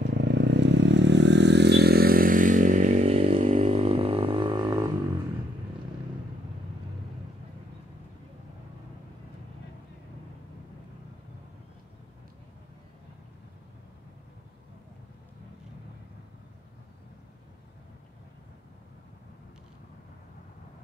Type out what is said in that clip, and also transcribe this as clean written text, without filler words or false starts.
(no speech)